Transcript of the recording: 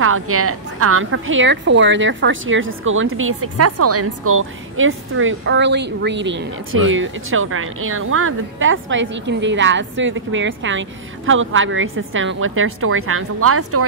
Child get prepared for their first years of school and to be successful in school is through early reading to children. And one of the best ways you can do that is through the Cabarrus County Public Library System with their story times. A lot of story